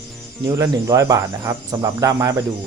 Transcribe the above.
นิ้วละ 100 บาทนะครับสำหรับด้ามไม้ประดู่